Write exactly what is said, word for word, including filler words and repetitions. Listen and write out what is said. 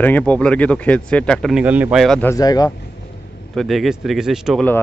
भरेंगे पॉपुलर की तो खेत से ट्रैक्टर निकल नहीं पाएगा, धंस जाएगा। तो देखिए इस तरीके से स्टॉक लगा।